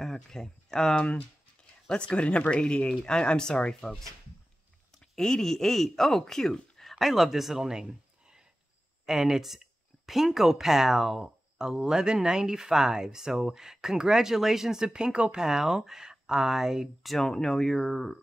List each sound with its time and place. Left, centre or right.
0.0 s speech: centre
2.0 s speech: left
5.1 s speech: centre
14.9 s speech: right
15.4 s speech: centre
17.2 s speech: centre